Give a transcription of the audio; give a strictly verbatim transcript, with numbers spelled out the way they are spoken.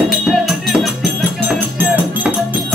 ஏ Reddy தக்கி தக்கல Reddy.